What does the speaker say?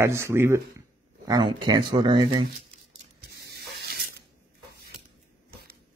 I just leave it. I don't cancel it or anything.